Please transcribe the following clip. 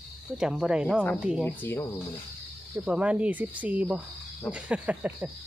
ก็จำบ่ได้เนาะวันที่หยัง 24 เนาะมื้อนี้ คือประมาณ 24 บ่ เนาะ